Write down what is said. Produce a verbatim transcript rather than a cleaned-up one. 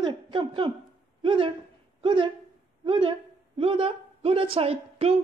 There. Come, come. Go there. Go there. Go there. Go there. Go that side. Go.